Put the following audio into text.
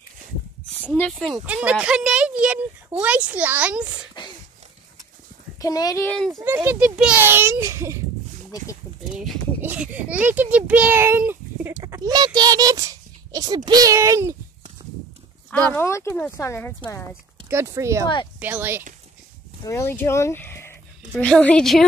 Sniffing crap. In the Canadian wastelands. Canadians. Look at the bear. Look at the bear. Look at the bear. Look at it. It's a bear. I don't look in the sun. It hurts my eyes. Good for you, But Billy. Really, John? Really, John?